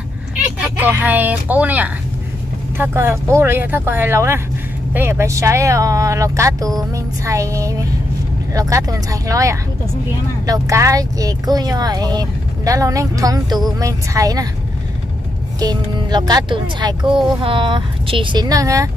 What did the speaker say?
Thắc có hay cô này nhỉ, thắc có hay cô rồi thắc có hay lâu nè. Bây giờ phải sai lò cá tù mình xài lò cá tù mình xài loi à, lò cá gì cứ như đã lâu nên thông tù mình xài nè, trên lò cá tù xài cô họ chỉ xin nè ha.